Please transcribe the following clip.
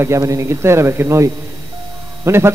Chiamano in Inghilterra, perché noi non ne facciamo.